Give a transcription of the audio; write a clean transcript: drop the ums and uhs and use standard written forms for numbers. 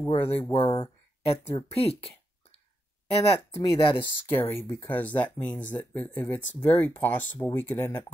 Where they were at their peak. And that, to me, that is scary, because that means that if it's very possible we could end up